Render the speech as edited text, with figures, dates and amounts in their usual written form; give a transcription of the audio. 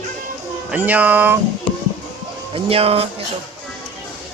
안녕. 안녕 해줘.